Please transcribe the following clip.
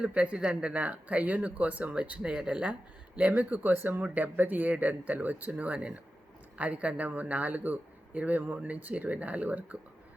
ప్రతిదండన కయీను కోసం వచ్చిన ఎడల లెమెకు కోసము 77 అంతలు వచ్చును అనెను. ఆదికాండము 4:23 నుంచి 24 వరకు.